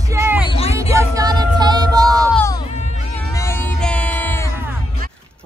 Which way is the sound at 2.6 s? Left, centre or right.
Left.